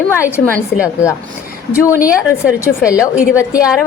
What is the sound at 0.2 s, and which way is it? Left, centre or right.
Speech, centre.